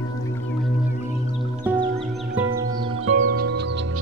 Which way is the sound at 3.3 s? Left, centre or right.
Right.